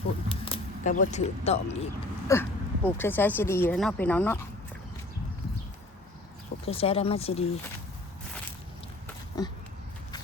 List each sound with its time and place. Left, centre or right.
0.3 s a sound: centre
2.3 s speech: centre
6.7 s speech: centre
9.4 s speech: centre